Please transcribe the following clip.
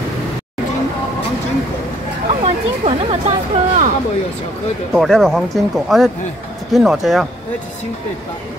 黄金果。哦，黄金果那么大颗哦。啊，无有小颗的。大粒的黄金果，啊，这一斤偌济啊？这1800。